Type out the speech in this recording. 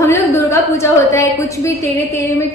हम लोग दुर्गा पूजा होता है, कुछ भी टेढ़े टेढ़े में।